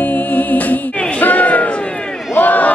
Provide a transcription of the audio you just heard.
2, 1.